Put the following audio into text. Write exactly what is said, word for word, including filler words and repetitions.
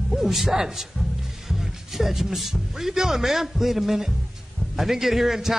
Who's that? That's Miss. What are you doing, man? Wait a minute. I didn't get here in time.